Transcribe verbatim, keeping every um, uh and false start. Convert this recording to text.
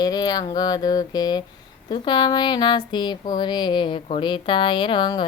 रे अंग दुखे. तुका म्हणे नास्ती पोरे खोडिता रंग.